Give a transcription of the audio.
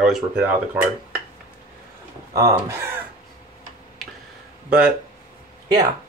Always rip it out of the card. But yeah.